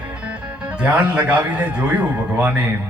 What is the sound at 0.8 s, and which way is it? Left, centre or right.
A man's voice, centre.